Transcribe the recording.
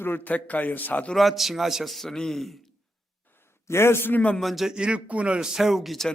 택하여 사도라 칭하셨으니, 예수님은 먼저 일꾼을 세우기 전에